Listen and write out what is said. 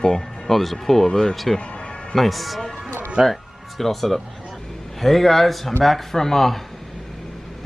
Oh, there's a pool over there too. Nice. All right, let's get all set up. Hey guys, I'm back from